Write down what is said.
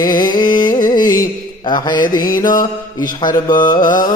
أحدينا إش حربا.